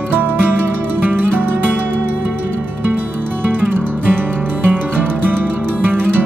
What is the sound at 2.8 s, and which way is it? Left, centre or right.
Music, right.